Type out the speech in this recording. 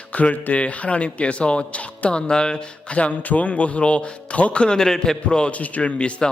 그럴 때 하나님께서 적당한 날 가장 좋은 곳으로 더 큰 은혜를 베풀어 주실 줄.